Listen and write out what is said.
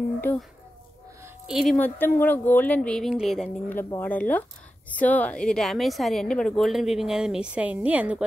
ఇది మొత్తం కూడా గోల్డెన్ వీవింగ్ లేదండి ఇందులో బార్డర్లో. సో ఇది డ్యామేజ్ సారీ అండి, but golden weaving అనేది మిస్ అయింది, అందుకోసం.